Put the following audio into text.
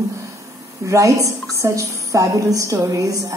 Writes such fabulous stories.